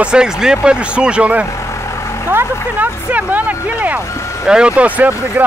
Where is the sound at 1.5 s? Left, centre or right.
Left.